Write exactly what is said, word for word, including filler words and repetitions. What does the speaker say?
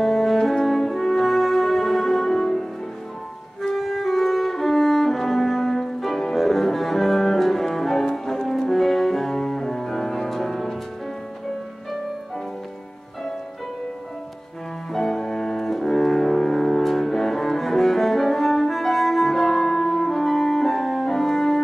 (no speech)